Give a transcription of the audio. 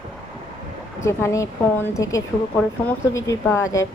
যেখানে ফোন থেকে শুরু করে সমস্ত কিছুই পাওয়া যায়।